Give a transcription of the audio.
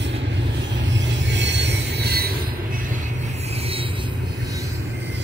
(no speech)